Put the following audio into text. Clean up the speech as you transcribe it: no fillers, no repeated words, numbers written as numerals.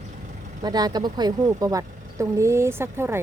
มาดาก็บ่ค่อยฮู้ประวัติตรงนี้สักเท่าไหร่